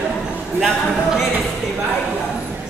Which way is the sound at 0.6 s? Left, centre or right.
Centre.